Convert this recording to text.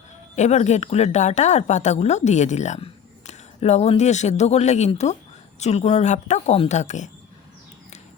এবার ঘেটকুলের ডাঁটা আর পাতাগুলো দিয়ে দিলাম। লবণ দিয়ে সেদ্ধ করলে কিন্তু চুলকোনোর ভাবটা কম থাকে।